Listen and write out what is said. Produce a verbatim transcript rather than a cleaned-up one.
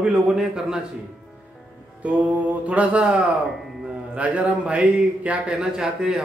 भी लोगों ने करना चाहिए। तो थोड़ा सा राजाराम भाई क्या कहना चाहते हैं?